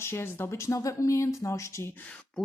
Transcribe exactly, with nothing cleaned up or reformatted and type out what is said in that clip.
się, zdobyć nowe umiejętności,